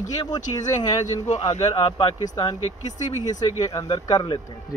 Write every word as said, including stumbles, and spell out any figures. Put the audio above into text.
ये वो चीज़ें हैं जिनको अगर आप पाकिस्तान के किसी भी हिस्से के अंदर कर लेते हैं।